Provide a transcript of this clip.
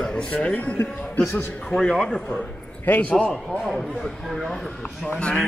Okay? This is choreographer. Hey, Paul. Paul, he's the choreographer. Simon.